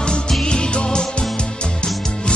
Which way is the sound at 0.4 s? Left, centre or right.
Left.